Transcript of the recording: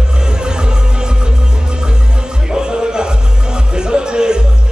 Y vamos a arrancar esta noche.